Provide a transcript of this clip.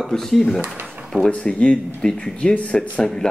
Possible pour essayer d'étudier cette singularité.